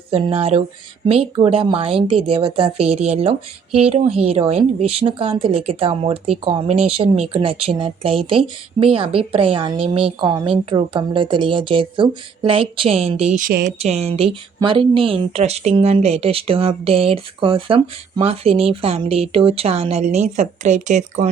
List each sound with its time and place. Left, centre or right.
0.1 s a woman's voice: right